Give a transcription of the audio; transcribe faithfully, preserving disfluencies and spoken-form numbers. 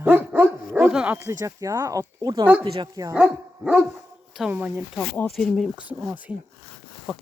Oradan atlayacak ya. At- Oradan atlayacak ya. Tamam annem, tamam. Aferin benim kızım, aferin. Bak.